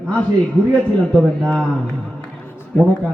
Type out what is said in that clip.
হাসি ঘুরিয়েছিলেন, তবে না, কোনো।